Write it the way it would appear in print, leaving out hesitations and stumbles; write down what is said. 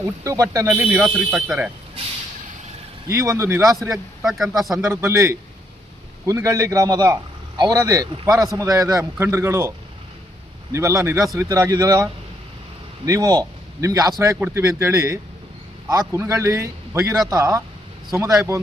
ಹುಟ್ಟು ಬಟ್ಟೆನಲ್ಲಿ ನಿರಾಶ್ರಿತಾಗ್ತಾರೆ. ಈ ಒಂದು ನಿರಾಶ್ರಿತಕ್ಕಂಥ ಸಂದರ್ಭದಲ್ಲಿ ಕುನಗಳ್ಳಿ ಗ್ರಾಮದ ಅವರದೇ ಉಪ್ಪಾರ ಸಮುದಾಯದ ಮುಖಂಡರುಗಳು, ನೀವೆಲ್ಲ ನಿರಾಶ್ರಿತರಾಗಿದ್ದೀರಾ, ನೀವು ನಿಮಗೆ ಆಶ್ರಯ ಕೊಡ್ತೀವಿ ಅಂತೇಳಿ ಆ ಕುನಗಳ್ಳಿ ಭಗೀರಥ ಸಮುದಾಯ ಭವನ.